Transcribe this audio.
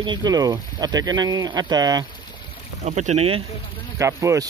Iku lho, ada kenang ada apa jenenge? Gabus.